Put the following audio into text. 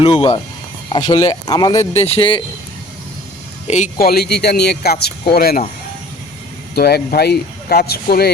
ব্লুবার। আসলে আমাদের দেশে এই কোয়ালিটিটা নিয়ে কাজ করে না। তো এক ভাই কাজ করে।